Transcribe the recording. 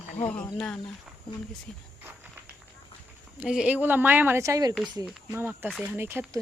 হ হ, না না, এমন কিছুই না। এই যে এইগুলা মায়া মারে চাইবার কইছে মামার কাছে, এখন এই ক্ষেত।